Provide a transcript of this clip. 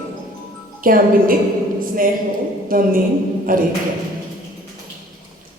ക്യാമ്പിന്റെ സ്നേഹവും നന്ദിയും അറിയിക്കാം.